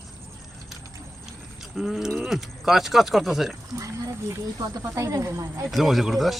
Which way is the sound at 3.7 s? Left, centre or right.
Right.